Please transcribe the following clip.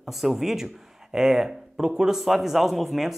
o seu vídeo, procura suavizar os movimentos.